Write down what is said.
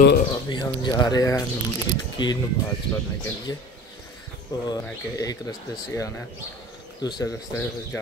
तो अभी हम जा रहे हैं ईद की नमाज़ पढ़ने के लिए और कि एक रास्ते से आना है, दूसरे रास्ते से।